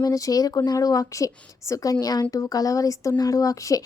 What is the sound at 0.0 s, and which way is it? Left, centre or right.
A woman's voice, left.